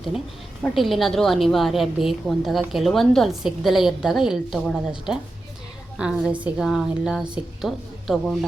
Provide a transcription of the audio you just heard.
But ಇಲ್ಲೇನಾದರೂ ಅನಿವಾರ್ಯ ಬೇಕು ಅಂದಾಗ, ಕೆಲವೊಂದು ಅಲ್ಲಿ ಸಿಗ್ದಲೇ ಇದ್ದಾಗ ಇಲ್ಲಿ ತೊಗೊಳೋದಷ್ಟೇ. ಗೈಸ್, ಈಗ ಎಲ್ಲ ಸಿಕ್ತು, ತೊಗೊಂಡು.